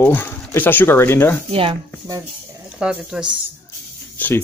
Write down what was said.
Is that sugar already in there? Yeah, but I thought it was. See.